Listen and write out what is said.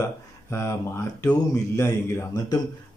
മാറ്റവുമില്ല എങ്കിൽ, എന്നിട്ടും.